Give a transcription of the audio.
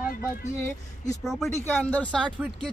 बात ये है, इस प्रॉपर्टी के अंदर 60 फीट के।